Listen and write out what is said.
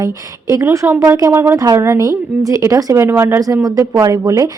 এগুলো সম্পর্কে আমার কোনো ধারণা নেই যে এটাও সেভেন ওয়ান্ডার্সের মধ্যে পড়ে বলে।